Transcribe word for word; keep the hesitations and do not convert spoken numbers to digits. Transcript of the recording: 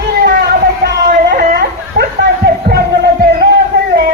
กีฬาอบจนะคะฟุตบอลเจ็ดคนกำลังจะเริ่มขึ้นแล้ว